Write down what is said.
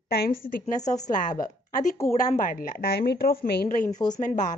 Times the thickness of slab. അതിൽ കൂടാൻ പാടില്ല. Diameter of main reinforcement bar.